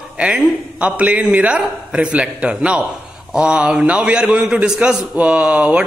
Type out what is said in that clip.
and a plane mirror reflector. Now we are going to discuss what